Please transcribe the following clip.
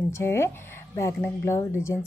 Back neck blouse designs.